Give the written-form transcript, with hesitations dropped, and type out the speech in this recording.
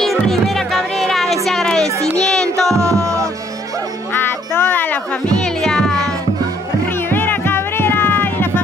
Rivera Cabrera, ese agradecimiento a toda la familia Rivera Cabrera y la familia.